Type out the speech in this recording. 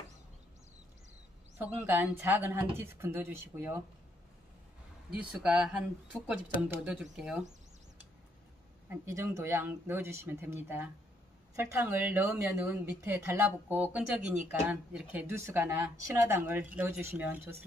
소금간 작은 한 티스푼 넣어주시고요. 뉴슈가 한 두 꼬집 정도 넣어줄게요. 한 이 정도 양 넣어주시면 됩니다. 설탕을 넣으면은 밑에 달라붙고 끈적이니까 이렇게 누스가나 신화당을 넣어주시면 좋습니다.